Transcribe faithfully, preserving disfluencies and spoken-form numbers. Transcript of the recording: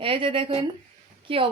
এই যে দেখুন কি।